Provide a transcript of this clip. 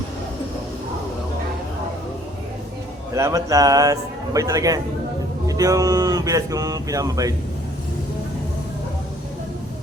Salamat, Las. Ang bait talaga. Ito yung bilas kong pinakamabait.